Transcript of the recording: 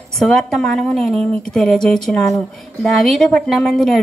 సువర్తమానము నేను మీకు తెలియజేయుచున్నాను. దావీదు పట్టణమందు నేడు.